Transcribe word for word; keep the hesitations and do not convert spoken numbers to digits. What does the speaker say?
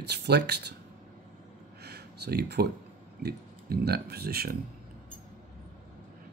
It's flexed, so you put it in that position.